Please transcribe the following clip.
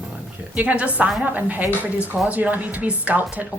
You can just sign up and pay for this course. You don't need to be sculpted or